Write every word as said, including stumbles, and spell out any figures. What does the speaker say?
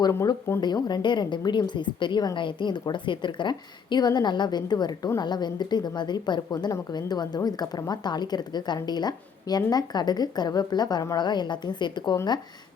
ஒரு முழு பூண்டையும் ரெண்டே ரெண்டு மீடியம் சைஸ் பெரிய வெங்காயத்தையும் இது கூட சேர்த்துருக்கிறேன். இது வந்து நல்லா வெந்து வரட்டும். நல்லா வெந்துட்டு இது மாதிரி பருப்பு வந்து நமக்கு வெந்து வந்துடும். இதுக்கப்புறமா தாளிக்கிறதுக்கு கரண்டியில் எண்ணெய், கடுகு, கருவேப்பிலை, வரமிளகா எல்லாத்தையும் சேர்த்துக்கோங்க.